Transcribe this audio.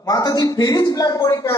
मग आता ती फेरीच black body काय?